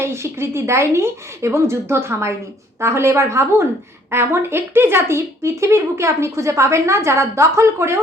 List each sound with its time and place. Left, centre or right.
0.0 s speech: right